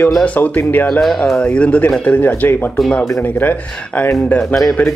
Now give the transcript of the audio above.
South இந்தியாவில் இருந்தது எனக்கு தெரிஞ்ச அஜய் மட்டும்தான் அப்படின்னு நினைக்கிறேன். அண்ட் நிறைய பேருக்கு.